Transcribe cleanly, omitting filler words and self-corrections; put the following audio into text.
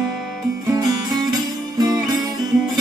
(no speech)